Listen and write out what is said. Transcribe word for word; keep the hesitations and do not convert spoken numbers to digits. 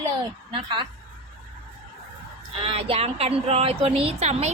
เลยนะคะ อ่ายางกันรอยตัวนี้จะไม่